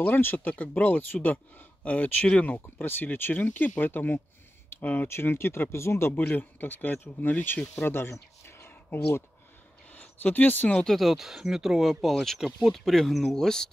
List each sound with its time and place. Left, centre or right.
0.0 s speech: left
2.8 s speech: left
5.0 s speech: left
6.1 s speech: left
7.7 s speech: left
8.6 s a sound: left
9.9 s speech: left
10.9 s speech: centre